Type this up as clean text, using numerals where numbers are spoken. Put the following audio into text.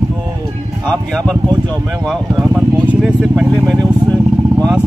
तो आप यहाँ पर पहुँच जाओ। मैं वहाँ पर पहुँचने से पहले मैंने उस वहाँ।